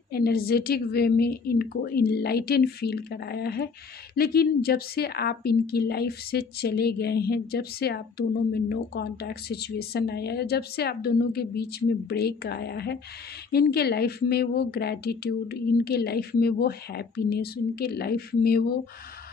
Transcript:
Energetic वे में इनको enlighten feel कराया है। लेकिन जब से आप इनकी लाइफ से चले गए हैं, जब से आप दोनों में no contact situation आया है, जब से आप दोनों के बीच में ब्रेक आया है, इनके लाइफ में वो ग्रैटिट्यूड, इनके लाइफ में वो हैप्पीनेस, इनके लाइफ में वो